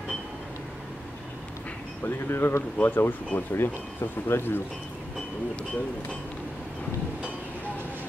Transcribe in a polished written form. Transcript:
په دې کې ډېر غټ غټ واچاو شو کول سړی څه سوکرا شي.